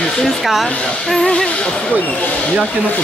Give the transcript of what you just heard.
いいですか？すごいの。三宅の。